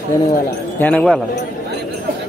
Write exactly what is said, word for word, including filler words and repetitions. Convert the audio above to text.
వెనకాల.